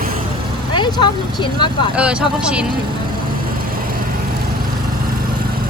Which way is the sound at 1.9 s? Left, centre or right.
Centre.